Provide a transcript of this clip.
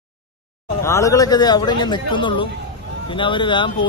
ആളുകളൊക്കെ അവിടെ ഇങ്ങനെ നിൽക്കുന്നുള്ളൂ. പിന്നെ അവര് വേഗം.